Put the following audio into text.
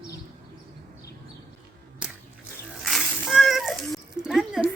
Ben de.